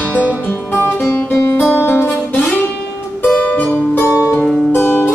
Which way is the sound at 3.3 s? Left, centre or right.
Left.